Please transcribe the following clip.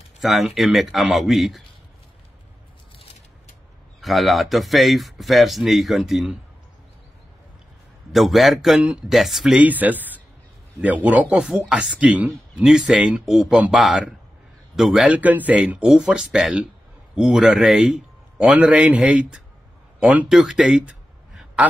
San e meki a man weak. Galaten 5 vers 19. De werken des vleeses, den wroko fu a skin, nu zijn openbaar, dewelke zijn overspel, hoererij, onreinheid, ontuchtheid,